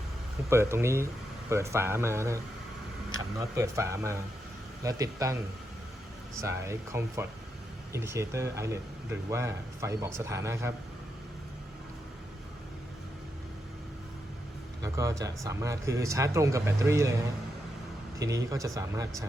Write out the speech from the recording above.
เปิดตรงนี้เปิดฝามานะ ขันน็อตเปิดฝามา และติดตั้ง สาย Comfort Indicator Eyelet หรือว่าไฟบอกสถานะครับ แล้วก็จะสามารถคือชาร์จตรงกับแบตเตอรี่เลยฮะ ทีนี้ก็จะสามารถชา